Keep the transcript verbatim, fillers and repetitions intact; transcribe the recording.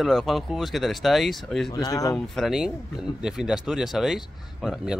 Hola Juanjus, ¿qué tal estáis? Hoy Hola. Estoy con Franín, de Fin de Astur, ya sabéis. Bueno, mi